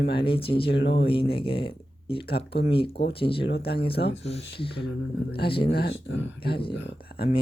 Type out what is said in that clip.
말이 진실로 의인에게 갚음이 있고 진실로 땅에서 심판하는 하시는 하리로다. 아멘.